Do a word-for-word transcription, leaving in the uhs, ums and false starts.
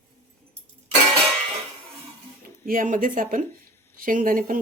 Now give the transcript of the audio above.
यामध्येच आपण शेंगदाणे पण.